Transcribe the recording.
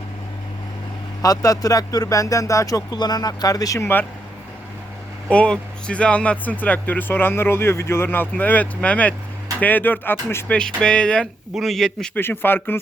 Hatta traktörü benden daha çok kullanan kardeşim var. O size anlatsın traktörü. Soranlar oluyor videoların altında. Evet Mehmet, T465B'den bunun 75'in farkını.